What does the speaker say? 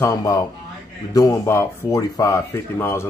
Talking about doing about 45, 50 miles an